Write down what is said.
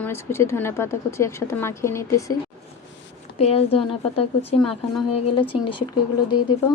মরিচ কুচি, ধনে পাতা কুচি একসাথে মাখিয়ে নিতেছি। পেঁয়াজ, ধনে পাতা কুচি মাখানো হয়ে গেলে চিংড়ি শুটকিগুলো দিয়ে দিব।